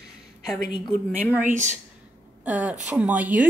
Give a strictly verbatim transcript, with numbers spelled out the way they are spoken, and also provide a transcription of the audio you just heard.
Have any good memories uh, from my youth.